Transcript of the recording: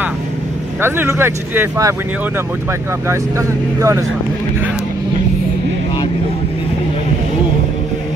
Doesn't it look like GTA 5 when you own a motorbike club, guys? It doesn't, be honest.